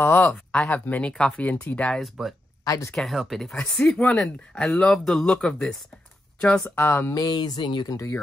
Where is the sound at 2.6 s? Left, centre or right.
Left.